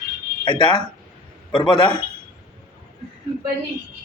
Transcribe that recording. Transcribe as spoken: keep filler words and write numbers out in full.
ಆಯ್ತಾ? ಬರ್ಬೋದಾ? ಬನ್ನಿ.